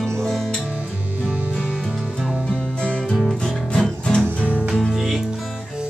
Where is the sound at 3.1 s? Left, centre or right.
Centre.